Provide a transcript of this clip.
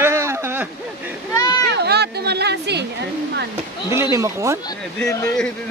Ah, tumalasi. Ano man. Dili ni makuhan? Dili.